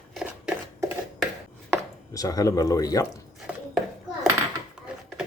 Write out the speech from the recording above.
ഒരു ശകലം വെള്ളം ഒഴിക്കാം.